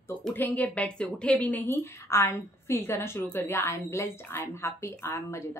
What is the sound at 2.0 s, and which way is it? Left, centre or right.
Speech, left.